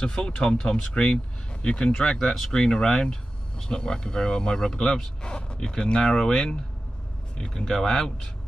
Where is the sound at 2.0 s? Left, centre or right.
Centre.